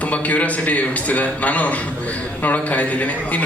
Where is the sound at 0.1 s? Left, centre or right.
Left.